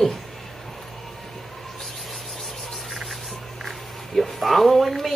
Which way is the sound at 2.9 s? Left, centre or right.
Centre.